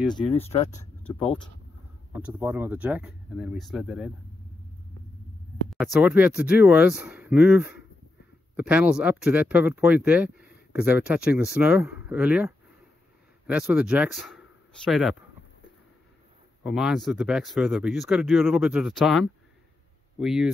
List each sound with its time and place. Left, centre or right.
0.1 s speech: centre
1.0 s speech: centre
2.1 s speech: centre
5.7 s speech: centre
16.6 s speech: centre